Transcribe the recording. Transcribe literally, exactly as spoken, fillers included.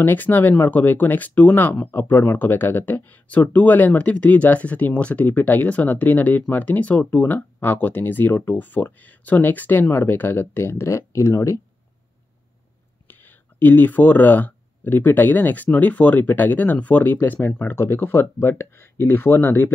Next ನಾವೇನು ಮಾಡ್ಕೋಬೇಕು, next ಟೂನ upload ಮಾಡ್ಕೋಬೇಕಾಗತ್ತೆ. ಸೊ ಟೂ ಅಲ್ಲಿ ಏನು ಮಾಡ್ತೀವಿ, ತ್ರೀ ಜಾಸ್ತಿ ಸತಿ ಮೂರು ಸತಿ ರಿಪೀಟ್ ಆಗಿದೆ. ಸೊ ನಾನು ತ್ರೀನ ಡಿಲೀಟ್ ಮಾಡ್ತೀನಿ. ಸೊ ಟೂನ ಹಾಕೋತೀನಿ, zero two four. So next ಏನು ಮಾಡಬೇಕಾಗತ್ತೆ ಅಂದರೆ ಇಲ್ಲಿ ನೋಡಿ, ಇಲ್ಲಿ ಫೋರ್ ರಿಪೀಟ್ ಆಗಿದೆ. ನೆಕ್ಸ್ಟ್ ನೋಡಿ ಫೋರ್ ರಿಪೀಟ್ ಆಗಿದೆ. ನಾನು ಫೋರ್ ರೀಪ್ಲೇಸ್ಮೆಂಟ್ ಮಾಡ್ಕೋಬೇಕು ಫೋರ್, ಬಟ್ ಇಲ್ಲಿ ಫೋರ್ ನಾನು ರೀಪ್ಲೇಸ್.